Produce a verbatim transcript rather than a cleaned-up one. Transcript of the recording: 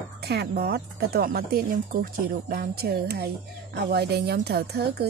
Cardboard បន្ទាប់មកទៀតខ្ញុំគូសជារូបដើមឈើហើយអ្វីដែលខ្ញុំត្រូវធ្វើគឺ។